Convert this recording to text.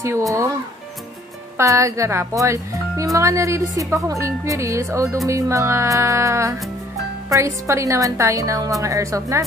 Yung pag-raffle. May mga nare-receive akong inquiries, although may mga price pa rin naman tayo ng mga airsoft natin.